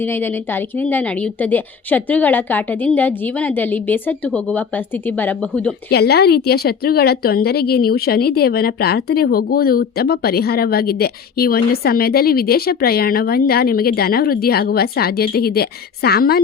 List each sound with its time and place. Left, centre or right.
0.0 s a woman's voice: centre
5.9 s a woman's voice: left